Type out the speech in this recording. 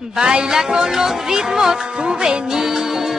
Baila con los ritmos juveniles.